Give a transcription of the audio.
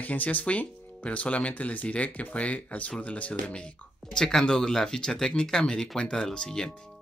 Agencias fui, pero solamente les diré que fue al sur de la Ciudad de México. Checando la ficha técnica me di cuenta de lo siguiente.